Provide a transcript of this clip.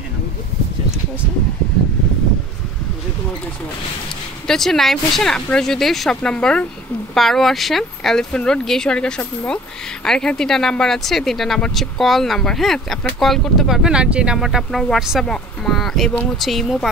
এটা হচ্ছে নাইম ফ্যাশন। আপনারা যদি শপ নাম্বার 12 আসেন, এলিফেন্ট রোড, গিয়ে শপিং মল। আর এখানে তিনটা নাম্বার আছে, তিনটা নাম্বার হচ্ছে কল নাম্বার। হ্যাঁ, আপনার কল করতে পারবেন। আর যে নাম্বারটা আপনার হোয়াটসঅ্যাপ এবং হচ্ছে ইমো।